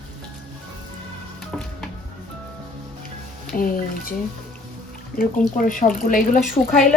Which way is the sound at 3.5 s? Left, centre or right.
Left.